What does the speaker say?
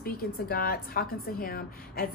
Speaking to God, talking to him as